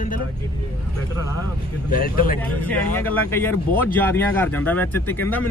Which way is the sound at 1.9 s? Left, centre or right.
Left.